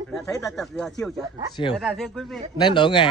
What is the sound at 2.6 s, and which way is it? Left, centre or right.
Speech, centre.